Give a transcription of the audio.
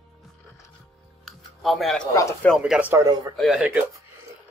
Oh man, I forgot to film. We gotta start over. I got a hiccup.